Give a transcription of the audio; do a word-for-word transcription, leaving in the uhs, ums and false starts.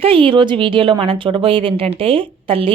ఇంకా ఈరోజు వీడియోలో మనం చూడబోయేది ఏంటంటే తల్లి.